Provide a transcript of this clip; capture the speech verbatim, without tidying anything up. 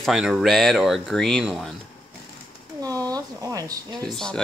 Find a red or a green one. No, that's an orange. You already saw that.